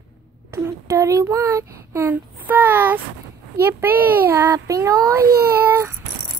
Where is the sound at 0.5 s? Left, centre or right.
Centre.